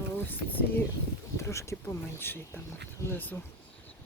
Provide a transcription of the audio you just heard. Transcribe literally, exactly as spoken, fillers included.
Ось ці трошки поменші там внизу.